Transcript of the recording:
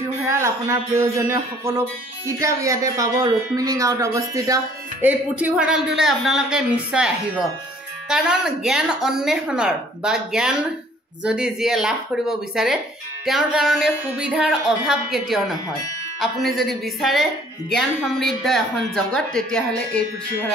পুথিভঁৰাল আপোনাৰ প্ৰয়োজনীয় সকলো কিতাপ ইয়াতে পাব। ৰুক্মিণী গাঁৱত অৱস্থিত এই পুথিভঁৰালটোলৈ আপোনালোকে নিশ্চয় আহিব, কাৰণ জ্ঞান অন্বেষণৰ বা জ্ঞান যদি যিয়ে লাভ কৰিব বিচাৰে, তেওঁৰ কাৰণে সুবিধাৰ অভাৱ কেতিয়াও নহয়। আপুনি যদি বিচাৰে জ্ঞান সমৃদ্ধ এখন জগত, তেতিয়াহ'লে এই পুথিভঁৰাল।